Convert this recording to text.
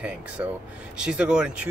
Tank. So she's the golden.